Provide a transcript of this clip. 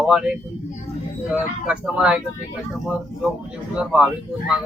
वाढ आहे, पण कस्टमर ऐकत नाही. कस्टमर जो रेग्युलर भाव आहे तोच मागत.